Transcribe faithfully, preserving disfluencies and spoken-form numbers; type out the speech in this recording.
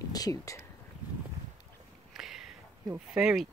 Cute. You're very